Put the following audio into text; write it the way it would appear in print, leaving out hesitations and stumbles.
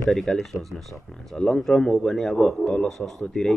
तरिकाले सोच्न सक्नुहुन्छ। लङ टर्म हो भने अब तल सस्तोतिरै।